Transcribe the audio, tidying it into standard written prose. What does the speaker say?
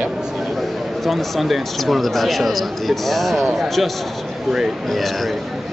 It's on the Sundance Channel. It's one of the best shows on TV. It's just great. It's great.